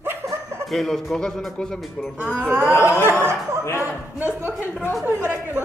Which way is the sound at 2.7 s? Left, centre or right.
Left.